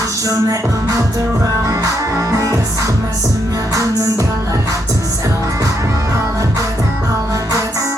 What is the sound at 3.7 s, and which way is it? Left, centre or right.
Music, right.